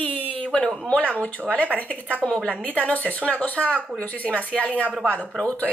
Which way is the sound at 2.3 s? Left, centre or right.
Left.